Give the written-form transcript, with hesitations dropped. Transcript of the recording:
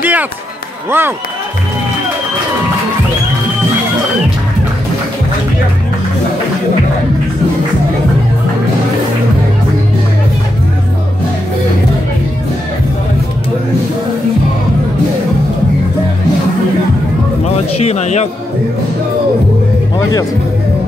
Молодец! Вау! Молодчина, я... Молодец.